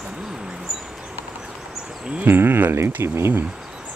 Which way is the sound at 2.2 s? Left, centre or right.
Right.